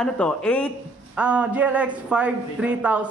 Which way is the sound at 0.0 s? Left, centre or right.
Centre.